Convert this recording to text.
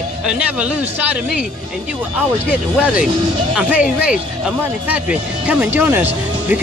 And never lose sight of me, and you will always get the wealthy. I'm paid race, a money factory. Come and join us.